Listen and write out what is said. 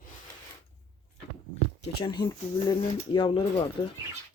Geçen Hint bülbüllerinin yavruları vardı.